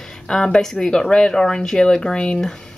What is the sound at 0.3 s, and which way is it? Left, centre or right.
A woman's voice, centre.